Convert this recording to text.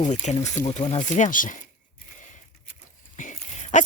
Викинемо в суботу, вона зв'яже. А.